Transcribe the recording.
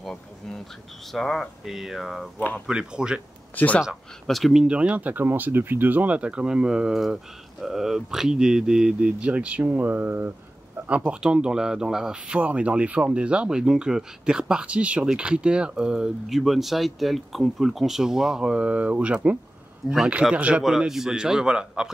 Pour vous montrer tout ça et voir un peu les projets. C'est ça. Parce que mine de rien, tu as commencé depuis 2 ans, là, tu as quand même pris des directions importantes dans la forme et dans les formes des arbres. Et donc, tu es reparti sur des critères du bonsaï tels qu'on peut le concevoir au Japon. Oui, un critère japonais du bonsaï. Oui, voilà. Après,